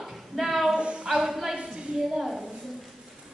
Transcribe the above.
Now, I would like to be alone.